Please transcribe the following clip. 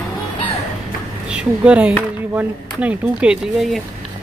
Sugar है ये जी 1 नहीं 2 kg है ये।